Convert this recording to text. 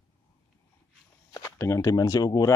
Dengan dimensi ukuran.